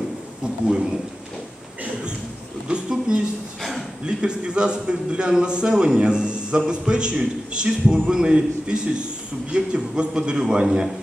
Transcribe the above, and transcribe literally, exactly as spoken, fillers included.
Купуємо. Доступність лікарських засобів для населення забезпечують шість з половиною тисяч суб'єктів господарювання.